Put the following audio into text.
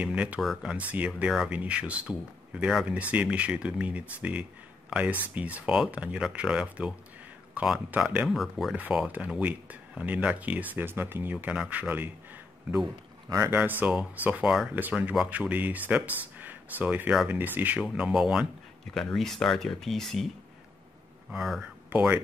Network and see if they're having issues too. If they're having the same issue, it would mean it's the ISP's fault, and you'd actually have to contact them, report the fault, and wait. And in that case, there's nothing you can actually do. Alright guys, so far, let's run back through the steps. So if you're having this issue, number one, you can restart your PC or power it.